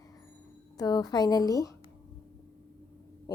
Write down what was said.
তো ফাইনালি।